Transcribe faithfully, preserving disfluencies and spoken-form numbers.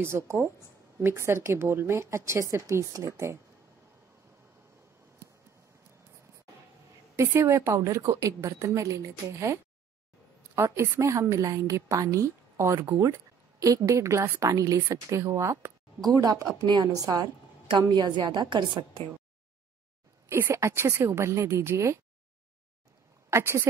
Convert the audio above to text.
चीज़ों को मिक्सर के बोल में अच्छे से पीस लेते हैं। पिसे हुए पाउडर को एक बर्तन में ले लेते हैं और इसमें हम मिलाएंगे पानी और गुड़। एक डेढ़ ग्लास पानी ले सकते हो आप। गुड़ आप अपने अनुसार कम या ज्यादा कर सकते हो। इसे अच्छे से उबलने दीजिए। अच्छे से।